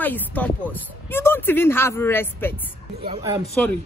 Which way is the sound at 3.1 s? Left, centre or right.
Centre.